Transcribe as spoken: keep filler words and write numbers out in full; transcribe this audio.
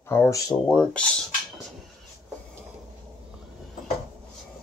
Power still works.